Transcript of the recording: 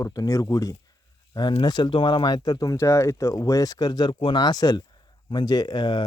करतो निरगुडी. नसेल तुम्हाला माहीत तर तुमच्या इथं वयस्कर जर कोण असेल म्हणजे.